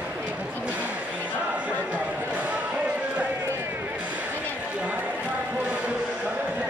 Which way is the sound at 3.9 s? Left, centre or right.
Centre.